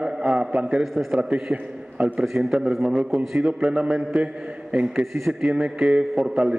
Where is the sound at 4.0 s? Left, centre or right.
Right.